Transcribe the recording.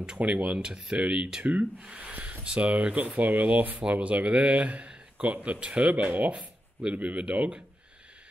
21 to 32. So got the flywheel off, flywheel's over there. Got the turbo off, a little bit of a dog.